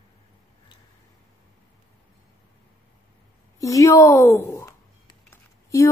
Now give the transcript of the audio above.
יואו!